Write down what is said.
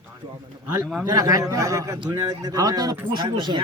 હાલ જરાક હાલ તો. હવે તો એને પૂછવું છે.